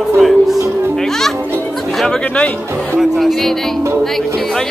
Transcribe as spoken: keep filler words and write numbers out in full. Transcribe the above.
Friends. Excellent. Did you have a good night? Fantastic. Great night. Thank you. Thank you.